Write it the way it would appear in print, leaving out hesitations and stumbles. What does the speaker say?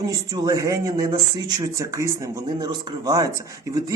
Повністю легені не насичуються киснем, вони не розкриваються. І ви